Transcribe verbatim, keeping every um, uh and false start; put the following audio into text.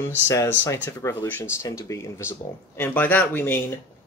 Says scientific revolutions tend to be invisible. And by that we mean